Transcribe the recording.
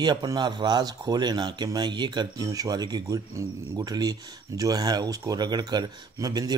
ये अपना राज खोले ना कि मैं ये करती हूँ, छुहारे की गुठली जो है उसको रगड़ कर मैं बिंदी।